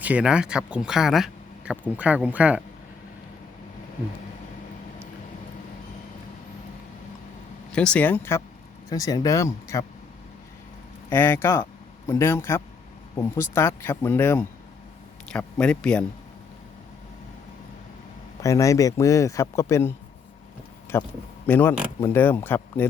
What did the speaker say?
เคนะครับ คุ้มค่านะครับคุ้มค่าคุ้มค่า เครื่องเสียงครับ เครื่องเสียงเดิมครับ แอร์ก็เหมือนเดิมครับ ปุ่ม push start ครับเหมือนเดิม ครับไม่ได้เปลี่ยน ภายในเบรกมือครับก็เป็น ครับ manual เหมือนเดิมครับใน